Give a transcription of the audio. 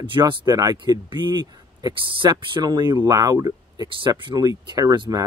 Just that I could be exceptionally loud, exceptionally charismatic.